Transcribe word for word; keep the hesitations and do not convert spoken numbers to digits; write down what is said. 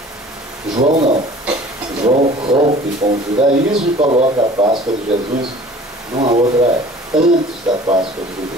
João não. João rompe com o judaísmo e coloca a Páscoa de Jesus numa outra época, antes da Páscoa dos judeus.